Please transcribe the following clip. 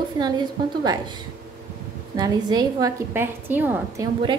Finalizo ponto baixo. Finalizei, vou aqui pertinho, ó, tem um buraquinho.